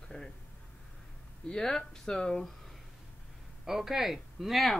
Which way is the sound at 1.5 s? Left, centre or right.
Centre.